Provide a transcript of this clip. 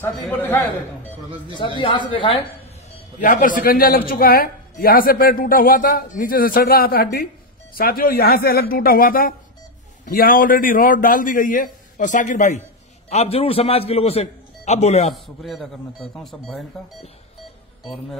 साथी पर दिखाए, साथी यहाँ से दिखाएं, यहाँ पर शिकंजा लग चुका है, यहाँ से पैर टूटा हुआ था, नीचे से सड़ रहा था हड्डी। साथियों यहाँ से अलग टूटा हुआ था, यहाँ ऑलरेडी रॉड डाल दी गई है। और साकिर भाई आप जरूर समाज के लोगों से अब बोले आप। शुक्रिया अदा करना चाहता हूँ सब बहन का और मेरा।